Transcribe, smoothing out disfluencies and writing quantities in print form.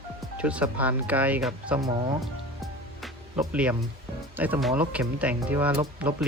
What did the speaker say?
ชุดสะพานไกลกับสมอ ลบเหลี่ยมไอ้สมอลบเข็มแต่งที่ว่าลบเหลี่ยม